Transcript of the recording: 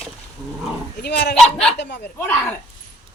இனி வர வரும். போடாங்களே.